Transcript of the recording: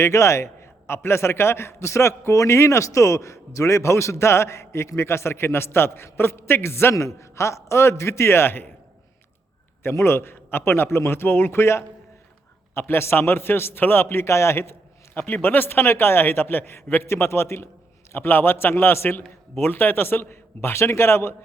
वेगळा आहे. आपल्यासारखा दुसरा कोणीही नसतो. जुळे भाऊसुद्धा एकमेकासारखे नसतात. प्रत्येकजण हा अद्वितीय आहे. त्यामुळं आपण आपलं महत्त्व ओळखूया. आपल्या सामर्थ्य स्थळं आपली काय आहेत, आपली बलस्थानं काय आहेत आपल्या व्यक्तिमत्वातील. आपला आवाज चांगला असेल, बोलता येत असेल, भाषण करावं.